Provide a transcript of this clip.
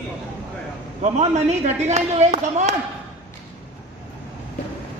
Come on, Mani, 39 to win. Come on.